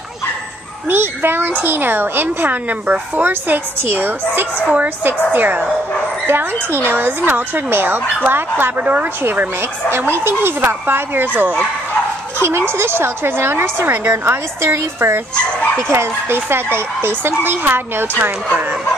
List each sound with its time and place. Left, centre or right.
0.8 s a child's voice: right
8.7 s a woman's voice: right
9.2 s a child's voice: right
12.4 s a child's voice: right
15.3 s speech: left
15.9 s a child's voice: right
18.2 s a woman's voice: right